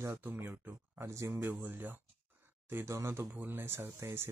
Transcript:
जाओ तुम यूट्यूब और जिम भी भूल जाओ, तो ये दोनों तो भूल नहीं सकते। इसी।